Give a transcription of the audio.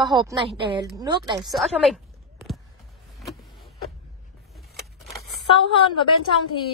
Hộp này để nước để sữa cho mình. Sâu hơn vào bên trong thì